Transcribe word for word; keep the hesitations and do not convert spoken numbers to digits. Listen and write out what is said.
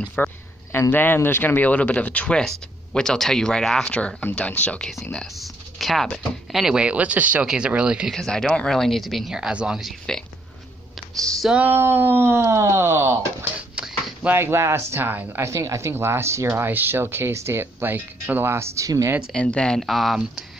First, and then there's gonna be a little bit of a twist, which I'll tell you right after I'm done showcasing this cabin. Anyway, let's just showcase it really quick because I don't really need to be in here as long as you think. So, like last time, I think I think last year I showcased it like for the last two minutes, and then um.